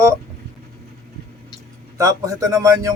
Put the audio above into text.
Tapos ito naman yung